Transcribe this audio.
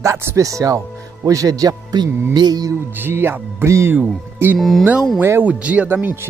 Data especial. Hoje é dia 1º de abril e não é o dia da mentira.